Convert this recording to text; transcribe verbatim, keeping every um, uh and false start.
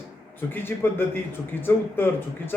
चुकीची पद्धती, चुकीचं उत्तर, चुकीचा.